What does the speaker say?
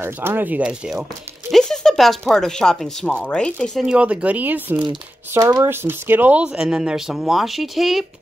I don't know if you guys do. This is the best part of shopping small, right? They send you all the goodies, some Starburst, some Skittles, and then there's some washi tape.